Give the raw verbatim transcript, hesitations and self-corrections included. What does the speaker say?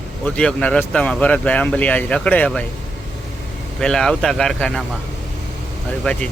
ઉદ્યોગના રસ્તામાં ભરતભાઈ આંબલી આજ રખડે છે ભાઈ. પહેલાં આવતા કારખાનામાં, હવે પછી.